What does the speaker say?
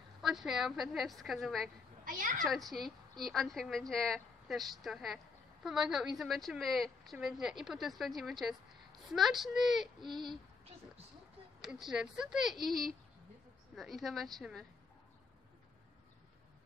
Otwierał wedle wskazówek cioci i Antek będzie też trochę pomagał i zobaczymy, czy będzie, i potem sprawdzimy, czy jest smaczny i czy zepsuty i no i zobaczymy.